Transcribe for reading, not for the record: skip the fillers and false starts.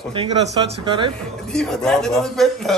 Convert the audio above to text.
É engraçado esse cara aí, pô.